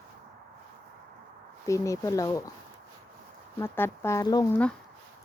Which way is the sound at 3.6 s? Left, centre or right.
Centre.